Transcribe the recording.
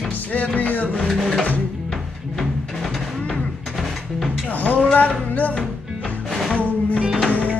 Set me up another shoe. A whole lot of nothing hold me.